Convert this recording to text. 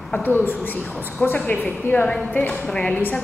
A todos sus hijos, cosa que efectivamente realiza.